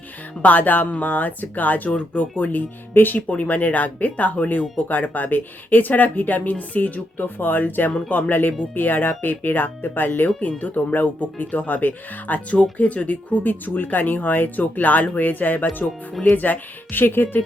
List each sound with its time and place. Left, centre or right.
0.4 s speech: left
3.2 s speech: left
12.7 s speech: left
13.4 s speech: left